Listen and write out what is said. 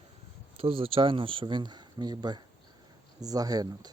То звичайно, що він міг би загинути.